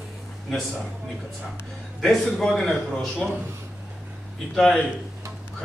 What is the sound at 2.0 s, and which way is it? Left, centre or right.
A man's voice, centre.